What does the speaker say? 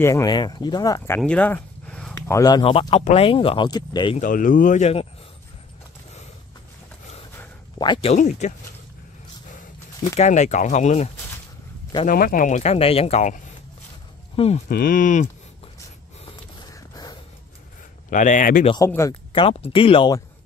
Giang nè, dưới đó đó, cạnh dưới đó. Họ lên họ bắt ốc lén rồi họ chích điện rồi lưa chứ. Quái trưởng thì chứ. Biết cái đây còn không nữa nè. Cái nó mắc không mà cái đây vẫn còn. Lại đây ai biết được hút cá lóc ký lô.